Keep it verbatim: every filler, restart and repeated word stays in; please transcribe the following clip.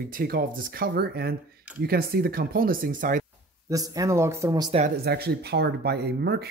We take off this cover and you can see the components inside. This analog thermostat is actually powered by a mercury.